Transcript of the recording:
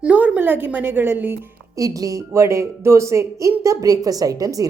Normal ಆಗಿ ಮನೆಗಳಲ್ಲಿ ಇಡ್ಲಿ, ವಡೆ, ದೋಸೆ ಇಂಥ ಬ್ರೇಕ್ಫಾಸ್ಟ್ ಐಟಮ್ಸ್.